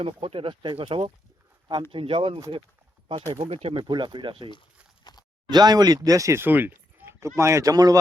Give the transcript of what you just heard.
અમે ખોટે રસ્તે આવ્યા છો. આમ થઈને જવાનું છે, પાછા પગથિયા અમે ભૂલા પડ્યા છે. જ્યાં ઓલી દેશી સુલ, ટૂંકમાં અહીંયા જમણવાર.